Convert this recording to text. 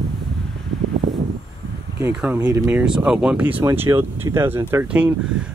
Again, chrome heated mirrors. Oh, one-piece windshield, 2013.